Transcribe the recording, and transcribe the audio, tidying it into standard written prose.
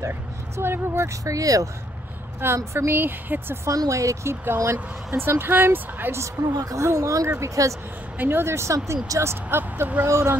So whatever works for you. For me, it's a fun way to keep going. And sometimes I just want to walk a little longer because I know there's something just up the road on